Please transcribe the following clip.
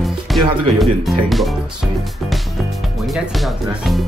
因为它这个有点 tangle 的，所以我应该吃到这个。